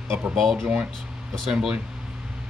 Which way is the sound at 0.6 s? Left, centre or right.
Right.